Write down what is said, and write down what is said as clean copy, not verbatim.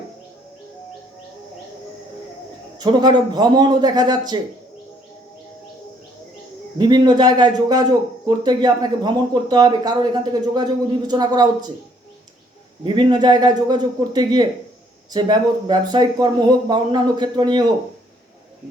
ছোটোখাটো ভ্রমণও দেখা যাচ্ছে। বিভিন্ন জায়গায় যোগাযোগ করতে গিয়ে আপনাকে ভ্রমণ করতে হবে, কারণ এখান থেকে যোগাযোগও বিবেচনা করা হচ্ছে। বিভিন্ন জায়গায় যোগাযোগ করতে গিয়ে সে ব্যবসায়িক কর্ম হোক বা অন্যান্য ক্ষেত্র নিয়ে হোক।